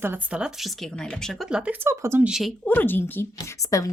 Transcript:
100 lat, 100 lat, wszystkiego najlepszego dla tych, co obchodzą dzisiaj urodzinki. Spełnij.